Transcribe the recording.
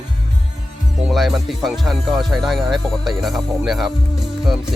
พวงมาลัย multifunction ก็ใช้ได้งานได้ปกตินะครับผมเนี่ยครับ เพิ่มเสียง